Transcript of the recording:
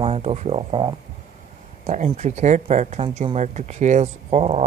Point of your home. The intricate patterns, geometric shapes, or